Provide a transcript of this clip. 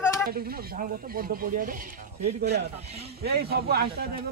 ବଡ ପଡିଆଟେ ସେଇଠି କରିବା କଥା। ଏଇ ସବୁ।